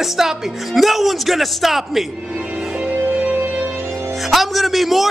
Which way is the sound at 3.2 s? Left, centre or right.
Right.